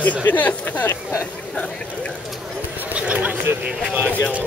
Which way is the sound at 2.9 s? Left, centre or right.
Right.